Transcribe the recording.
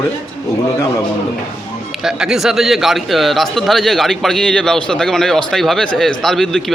ওগুলোকে আমরা বন্ধ করি। একই সাথে যে গাড়ি রাস্তার ধারে যে গাড়ি পার্কিংয়ের যে ব্যবস্থা থাকে, মানে অস্থায়ীভাবে, তার বিরুদ্ধে কী?